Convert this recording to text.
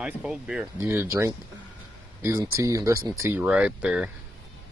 Nice cold beer. You need a drink? Need some tea? There's some tea right there.